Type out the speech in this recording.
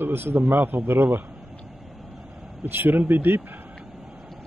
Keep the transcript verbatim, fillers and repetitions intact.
So this is the mouth of the river. It shouldn't be deep.